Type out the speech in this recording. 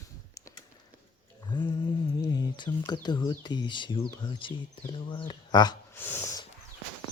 चमकत होती शिवबाची तलवार. हा.